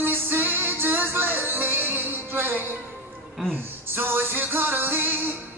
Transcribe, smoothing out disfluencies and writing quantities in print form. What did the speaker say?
Me see, just let me dream. So if you're gonna leave.